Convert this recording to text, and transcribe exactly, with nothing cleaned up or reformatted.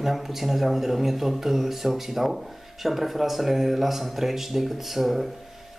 Puneam puțină zeamă de lămâie, tot se oxidau și am preferat să le las întregi decât să